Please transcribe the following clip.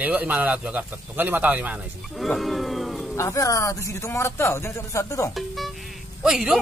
Lewat imana laho tu Jakarta tong. Kan 5 taon imana isi. Wah. Apa ra tu sini tong mangarantau, jangan satu tong. Oh, i do.